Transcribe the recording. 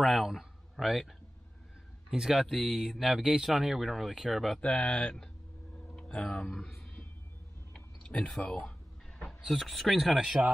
Brown, right? He's got the navigation on here. We don't really care about that. Info. So the screen's kind of shy.